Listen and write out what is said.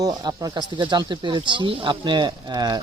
আপনার কাছ থেকে জানতে পেরেছি আপনি।